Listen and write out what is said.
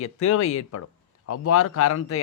தேவை ஏற்படும். அவ்வாறு காரணத்தை.